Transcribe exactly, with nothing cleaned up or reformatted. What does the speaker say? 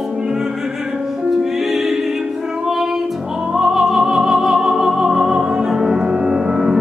Du printemps.